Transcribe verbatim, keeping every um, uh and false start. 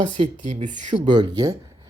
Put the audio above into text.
Bahsettiğimiz şu bölge.